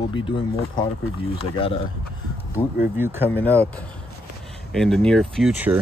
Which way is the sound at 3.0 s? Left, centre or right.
Centre.